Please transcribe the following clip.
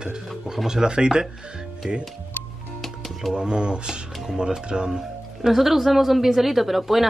Cogemos el aceite y lo vamos como restregando. Nosotros usamos un pincelito, pero pueden